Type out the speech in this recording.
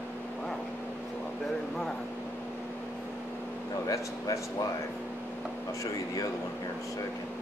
Wow, it's a lot better than mine. No, that's live. I'll show you the other one here in a second.